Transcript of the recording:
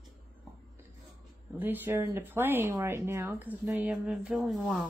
At least you're into playing right now, because I know you haven't been feeling well.